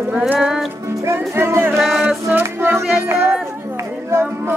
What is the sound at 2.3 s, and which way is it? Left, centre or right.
Music, right.